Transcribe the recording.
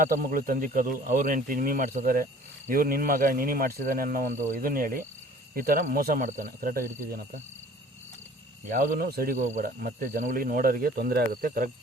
ತಮ್ಮಗಳು ತಂದಿಕ್ಕದು, ಅವ್ರು ಹೆಂಡ್ತಿ ನಿಮಗೆ ಮಾಡಿಸಿದ್ದಾರೆ, ಇವ್ರು ನಿನ್ನ ಮಗ ನೀನೇ ಮಾಡಿಸಿದಾನೆ ಅನ್ನೋ ಒಂದು ಇದನ್ನ ಹೇಳಿ ಈ ಥರ ಮೋಸ ಮಾಡ್ತಾನೆ. ಕರೆಕ್ಟಾಗಿ ಹಿಡಿತಿದ್ದೇನಪ್ಪ? ಯಾವುದನ್ನು ಸೈಡಿಗೆ ಹೋಗ್ಬೇಡ, ಮತ್ತೆ ಜನಗಳಿಗೆ ನೋಡೋರಿಗೆ ತೊಂದರೆ ಆಗುತ್ತೆ. ಕರೆಕ್ಟ್.